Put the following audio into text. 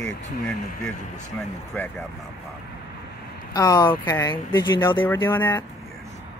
Had two individuals slinging crack out my apartment. Oh, okay. Did you know they were doing that? Yes.